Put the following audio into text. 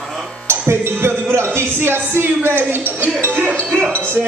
Paisley Billy, what up? DC, I see you, baby. Yeah.